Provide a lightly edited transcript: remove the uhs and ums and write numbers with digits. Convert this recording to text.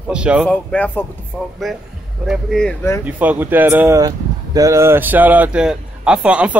For sure. Folk, man. I fuck with the folk, man. Whatever it is, man. You fuck with that shout out that I'm fucking.